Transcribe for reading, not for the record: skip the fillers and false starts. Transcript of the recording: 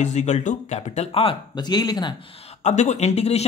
Is equal to capital R, बस यही लिखना है। अब देखो इंटीग्रेशन।